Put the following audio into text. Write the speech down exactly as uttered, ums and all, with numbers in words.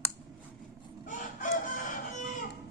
(no speech)